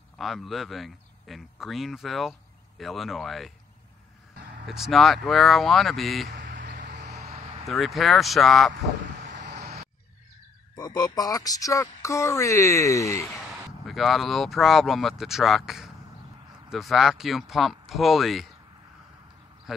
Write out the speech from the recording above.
I'm living in Greenville, Illinois. It's not where I want to be. The repair shop. Boxtruck Corey. We got a little problem with the truck. The vacuum pump pulley has